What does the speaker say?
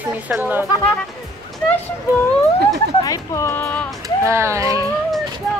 Initial natin. Hi po! Hi.